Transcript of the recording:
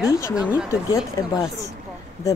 Beach we need to get a bus. The